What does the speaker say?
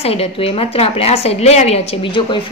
Side હતું એ માત્ર આપણે આ સાઈડ લઈ આવ્યા છે, બીજો કોઈ.